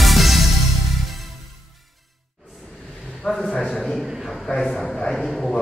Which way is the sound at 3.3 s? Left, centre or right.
Left.